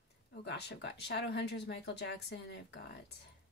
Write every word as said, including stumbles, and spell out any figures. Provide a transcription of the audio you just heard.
Oh gosh, I've got Shadowhunters Michael Jackson. I've got